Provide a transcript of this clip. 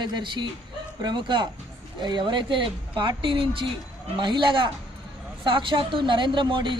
కార్యదర్శి, ప్రముఖ ఎవరైతే పార్టీ నుంచి మహిళగా సాక్షాత్తు నరేంద్ర మోడీ.